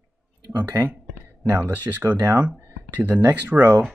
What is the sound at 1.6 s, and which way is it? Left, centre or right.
Speech, right.